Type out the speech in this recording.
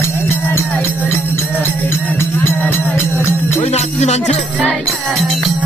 कोही नाच्ने मान्छे।